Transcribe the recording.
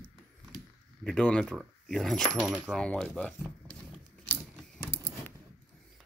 You're doing it, you're unscrewing it the wrong way, bud.